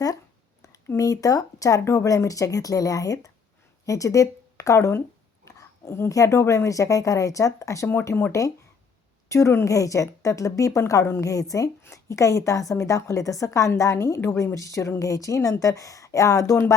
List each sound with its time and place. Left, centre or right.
0.9 s speech: left
1.8 s a woman's voice: left
5.8 s speech: left
6.1 s a woman's voice: left
9.3 s a woman's voice: left
10.8 s a woman's voice: left
11.2 s speech: left
11.8 s a woman's voice: left